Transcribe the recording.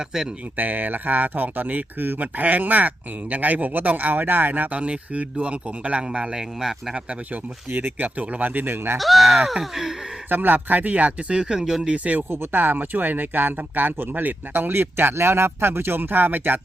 สักเส้นแต่ราคาทองตอนนี้คือมันแพงมากยังไงผมก็ต้องเอาให้ได้นะ ตอนนี้คือดวงผมกำลังมาแรงมากนะครับท่านผู้ชมเมื่อกี้ได้เกือบถูกรางวัลที่หนึ่งนะ สำหรับใครที่อยากจะซื้อเครื่องยนต์ดีเซลคูโบต้ามาช่วยในการทำการผลผลิตนะต้องรีบจัดแล้วนะครับท่านผู้ชมถ้าไม่จัด